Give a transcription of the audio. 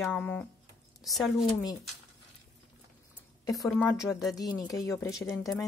Abbiamo salumi e formaggio a dadini che io precedentemente